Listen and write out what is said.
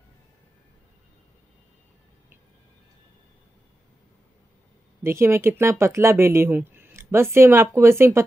देखिए मैं कितना पतला बेली हूँ, बस सेम आपको वैसे ही।